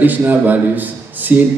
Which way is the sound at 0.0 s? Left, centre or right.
Right.